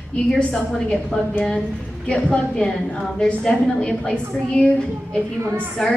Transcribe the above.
You yourself want to get plugged in, get plugged in. There's definitely a place for you if you want to serve.